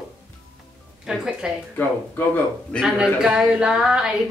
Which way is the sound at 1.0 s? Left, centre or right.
Centre.